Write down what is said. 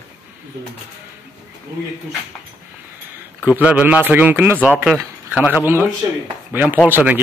Uzunligi. 1.70. Ko'plar bilmasligi mumkin-da, zoti qanaqa buni? Polsha bu. Bu ham Polshadan.